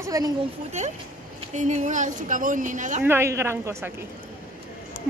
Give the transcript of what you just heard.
No se ve ningún footer, ni ninguna socavón ni nada. No hay gran cosa aquí.